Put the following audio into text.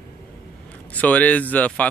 So it is 5.